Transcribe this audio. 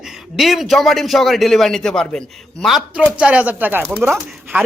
ডিম জমা ডিম সহকারে ডেলিভারি নিতে পারবেন মাত্র 4000 টাকায় বন্ধুরা।